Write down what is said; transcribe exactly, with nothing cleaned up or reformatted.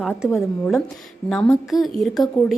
சாத்துவது மூலம் நமக்கு இருக்கக்கூடிய.